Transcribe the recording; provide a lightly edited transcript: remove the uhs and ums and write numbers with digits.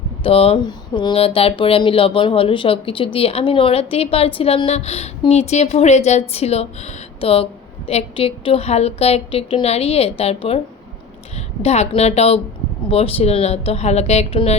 তো তারপরে আমি লবণ হলুদ সব কিছু দিয়ে আমি নড়াতেই পারছিলাম না, নিচে পড়ে যাচ্ছিলো। তো একটু একটু হালকা একটু একটু নাড়িয়ে তারপর ঢাকনাটাও বসছিল না, তো হালকা একটু।